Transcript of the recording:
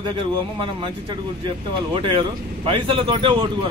దగ్గర పోము, మనం మంచి చెడు గురించి చెప్తే వాళ్ళు ఓటేయరు, పైసలతోటే ఓటు.